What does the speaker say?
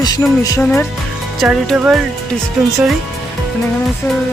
কৃষ্ণ মিশনের charitable dispensary, মানে এখানে।